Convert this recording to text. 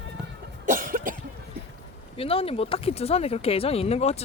유나 언니 뭐 딱히 두산에 그렇게 애정이 있는 것 같지.